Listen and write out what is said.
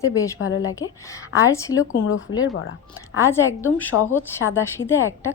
বেশ ভালো লাগে। আর ছিল কুমড়ো ফুলের বড়া। আজ একদম সহজ সাদাসিধে একটা